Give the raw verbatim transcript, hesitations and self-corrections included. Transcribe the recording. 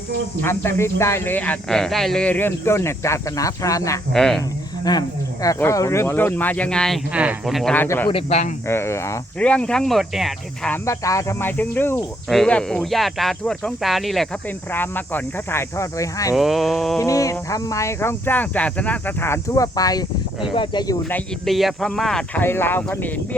ทำสคริปต์ได้เลยอัดเสียงได้เลยเริ่มต้นน่ะศาสนาพราหมณ์น่ะ เออ อ่าเอ่อเขาเริ่มต้นมายังไงอ่า เออคนหัว ตาจะพูดให้ฟัง เออเออเอา เรื่องทั้งหมดเนี่ยที่ถามว่าตาทำไมถึงรู้คือว่าปู่ย่าตาทวดของตานี่แหละเขาเป็นพราหมณ์มาก่อนเขาถ่ายทอดไว้ให้ โอ้ ทีนี้ทำไมเขาสร้างศาสนสถานทั่วไป ไม่ว่าจะอยู่ในอินเดียพม่าไทยลาวเขมรเวียด